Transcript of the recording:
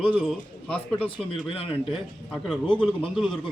రోజు హాస్పిటల్స్లో మీరు పోయినారంటే అక్కడ రోగులకు మందులు దొరకవు.